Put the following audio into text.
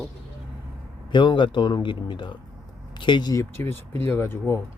병원 갔다 오는 길입니다. 케이지 옆집에서 빌려가지고.